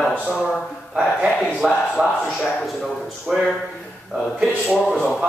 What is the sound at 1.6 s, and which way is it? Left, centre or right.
Speech, centre.